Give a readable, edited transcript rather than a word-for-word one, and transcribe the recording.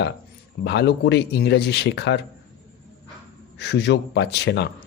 ভালো করে ইংরাজি শেখার সুযোগ পাচ্ছে না।